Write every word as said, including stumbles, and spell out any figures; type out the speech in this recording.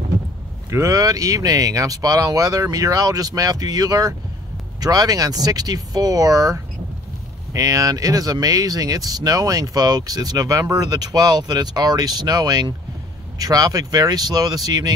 Good evening. I'm Spot on Weather meteorologist Matthew Euler, driving on sixty-four, and it is amazing. It's snowing, folks. It's November the twelfth, and it's already snowing. Traffic very slow this evening.